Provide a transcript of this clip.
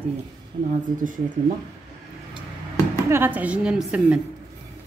أنا غنزيدو شوية الماء اللي غتعجننا المسمن.